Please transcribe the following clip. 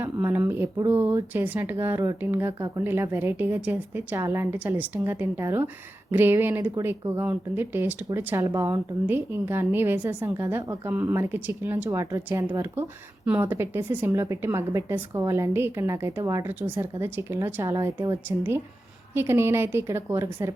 మనం ఎప్పుడు చేసినట్టుగా రొటీన్గా కాకుండా ఇలా వెరైటీగా చేస్తే చాలా అంటే చాలా ఇష్టంగా తింటారు. గ్రేవీ అనేది కూడా ఎక్కువగా ఉంటుంది, టేస్ట్ కూడా చాలా బాగుంటుంది. ఇంకా అన్నీ వేసేసాం కదా, ఒక మనకి చికెన్ నుంచి వాటర్ వచ్చేంత వరకు మూత పెట్టేసి సిమ్లో పెట్టి మగ్గబెట్టేసుకోవాలండి. ఇక్కడ నాకైతే వాటర్ చూసారు కదా, చికెన్లో చాలా అయితే వచ్చింది. ఇక నేనైతే ఇక్కడ కూరకు.